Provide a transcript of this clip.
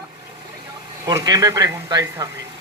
¿Por qué me preguntáis a mí?